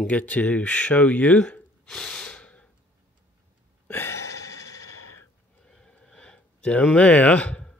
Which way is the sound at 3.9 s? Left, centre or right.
Left.